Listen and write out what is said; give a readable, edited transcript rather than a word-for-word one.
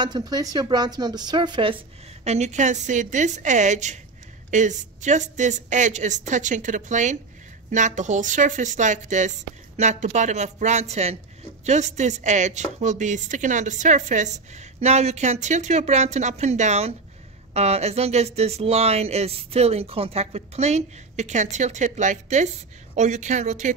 Place your Brunton on the surface, and you can see this edge is just this edge is touching to the plane, not the whole surface like this, not the bottom of Brunton. Just this edge will be sticking on the surface. Now you can tilt your Brunton up and down. As long as this line is still in contact with plane, you can tilt it like this, or you can rotate.